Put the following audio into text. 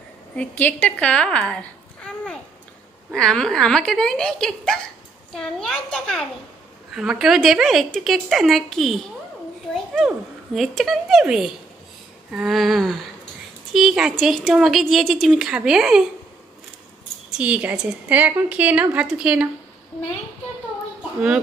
কেকটা কার? আমাকে দেয়নি কেকটা? আমাকেও দেবে একটু কেকটা নাকি? একটুখানি দেবে? হ্যাঁ ঠিক আছে, তোমাকে দিয়েছি, তুমি খাবে। হ্যাঁ ঠিক আছে, তাহলে এখন খেয়ে নাও, ভাতু খেয়ে নাও।